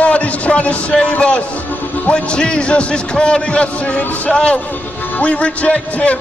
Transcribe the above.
God is trying to save us, when Jesus is calling us to himself, we reject him.